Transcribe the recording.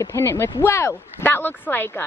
A pendant with, whoa, that looks like